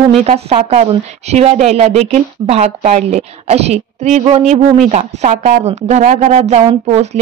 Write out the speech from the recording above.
भूमिका साकारून शिव्या द्यायला देखील भाग पाडले. अशी त्रिगुणी भूमिका साकारून घराघरात जाऊन पोहोचले.